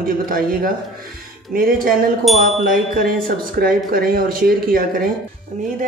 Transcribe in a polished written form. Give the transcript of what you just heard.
मुझे बताइएगा। मेरे चैनल को आप लाइक करें, सब्सक्राइब करें और शेयर किया करें। उम्मीद है।